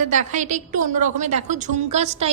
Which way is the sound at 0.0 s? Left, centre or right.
Right.